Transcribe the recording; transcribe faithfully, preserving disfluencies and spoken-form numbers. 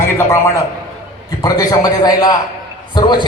सांगितल्याप्रमाणे की परदेशामध्ये जायला सर्व.